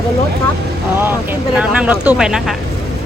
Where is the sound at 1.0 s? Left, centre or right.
Centre.